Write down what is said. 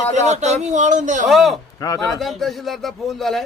Timing वाढवून द्या. हो. हा, चला. माझा आणि तहसीलदारचा फोन झालाय.